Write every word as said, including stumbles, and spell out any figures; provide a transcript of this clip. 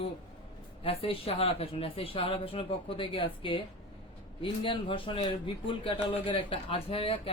S S Sahara fashion. S S Sahara ফ্যাশনের পক্ষ থেকে আজকে ইন্ডিয়ান ভার্সনের বিপুল ক্যাটালগের একটা আঝারিয়া।